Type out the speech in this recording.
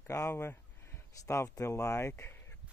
Цікаве. Ставте лайк.